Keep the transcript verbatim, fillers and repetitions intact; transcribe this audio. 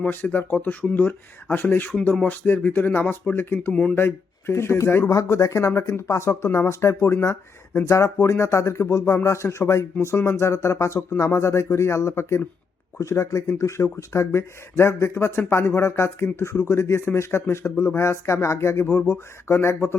মসজিদ আর কত সুন্দর। আসলে এই সুন্দর মসজিদের ভিতরে নামাজ পড়লে কিন্তু মনটাই ফ্রেশ হয়ে যায়। দুর্ভাগ্য দেখেন, আমরা কিন্তু পাঁচ ওয়াক্ত নামাজটাই পড়ি না। যারা পড়ি না তাদেরকে বলবো আমরা আসেন সবাই মুসলমান যারা, তারা পাঁচ ওয়াক্ত নামাজ আদায় করি। আল্লাহ পাকের খুশি রাখলে কিন্তু সেও খুশি থাকবে। যাই হোক, দেখতে পাচ্ছেন পানি ভরার কাজ কিন্তু শুরু করে দিয়েছে মেশকাত। মেশকাত বললো, ভাই আজকে আমি আগে আগে ভরবো, কারণ এক বোতল।